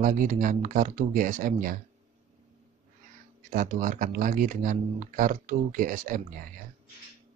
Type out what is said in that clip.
Lagi dengan kartu GSM-nya. Kita tukarkan lagi dengan kartu GSM-nya ya.